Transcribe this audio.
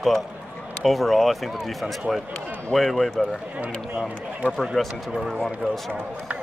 But overall, I think the defense played way, way better, and we're progressing to where we want to go. So.